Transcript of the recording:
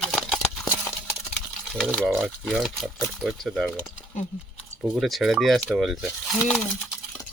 ওরে বাবা, কি হয় ছটফট করছে দেখো। পুকুরে ছেড়ে দিয়ে আসতে বলছে। হুম।